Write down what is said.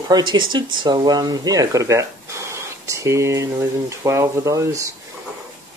Protested, so yeah, I've got about 10, 11, 12 of those.